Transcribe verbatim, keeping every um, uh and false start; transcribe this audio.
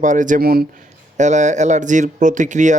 পারে, যেমন অ্যালার্জির প্রতিক্রিয়া।